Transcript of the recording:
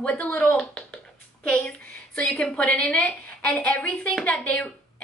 With the little case so you can put it in it, and everything that they